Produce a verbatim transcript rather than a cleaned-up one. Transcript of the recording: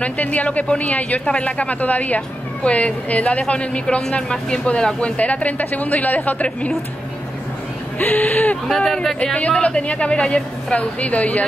No entendía lo que ponía y yo estaba en la cama todavía, pues eh, lo ha dejado en el microondas más tiempo de la cuenta. Era treinta segundos y lo ha dejado tres minutos. Una tarta que Es que yo te lo tenía que haber ayer traducido y ya.